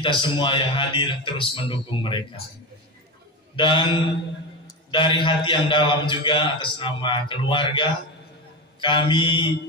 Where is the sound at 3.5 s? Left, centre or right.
Centre.